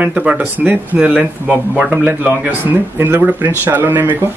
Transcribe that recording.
తో పాటు వస్తుంది. Length bottom length long వస్తుంది. ఇందులో కూడా ప్రింట్స్ చాలా ఉన్నాయి మీకు.